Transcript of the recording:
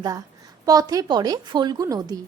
পথে পড়ে ফল্গু নদী।